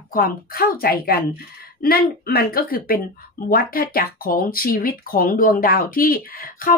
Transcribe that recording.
ความเข้าใจกัน นั่นมันก็คือเป็นวัฏจักรของชีวิตของดวงดาวที่เข้า